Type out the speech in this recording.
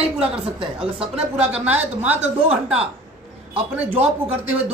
नहीं पूरा कर सकते हैं। अगर सपने पूरा करना है तो मात्र 2 घंटा अपने जॉब को करते हुए।